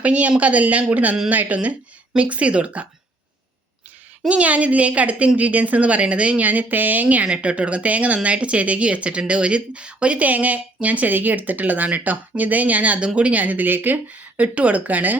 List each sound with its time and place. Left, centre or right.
0.0 s speech: right
4.3 s speech: right